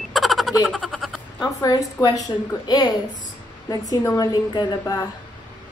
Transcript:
Okay. Ang first question ko is, nagsinungaling ka na ba?